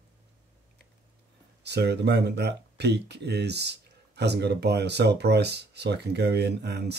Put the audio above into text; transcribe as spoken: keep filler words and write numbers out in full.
So at the moment that peak is hasn't got a buy or sell price, so I can go in and